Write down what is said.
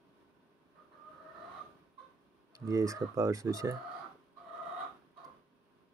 ये इसका power switch है।